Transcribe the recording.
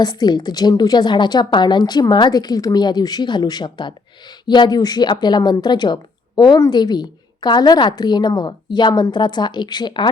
असतील तर झेंडूच्या झाडाच्या पानांची माळ देखील तुम्ही या दिवशी घालू शकतात. या दिवशी आपल्याला मंत्रजप ओम देवी कालरात्रिये नमः या मंत्राचा 108.